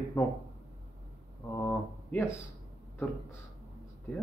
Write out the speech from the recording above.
No. Yes, third.